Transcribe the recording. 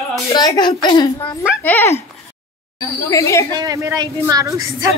Try करते हैं। ए? मेरा ही बीमार हूँ।